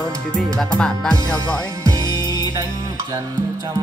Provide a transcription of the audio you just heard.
Ơn quý vị và các bạn đang theo dõi. Đi đánh trận trăm.